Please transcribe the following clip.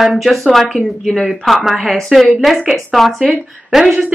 just so I can, you know, part my hair. So let's get started. Let me just